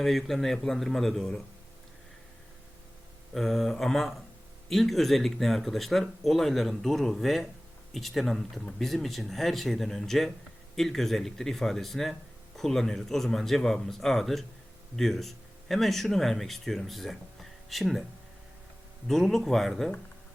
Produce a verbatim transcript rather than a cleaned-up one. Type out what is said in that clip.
Ve yüklemle yapılandırma da doğru. Ee, ama ilk özellik ne arkadaşlar? Olayların duru ve içten anlatımı bizim için her şeyden önce ilk özelliktir ifadesine kullanıyoruz. O zaman cevabımız A'dır diyoruz. Hemen şunu vermek istiyorum size. Şimdi duruluk vardı.